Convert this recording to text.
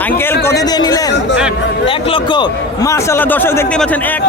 Uncle কত দিয়ে নিলেন? 1 লক্ষ। মাশাআল্লাহ, দর্শক দেখতে পাচ্ছেন 1।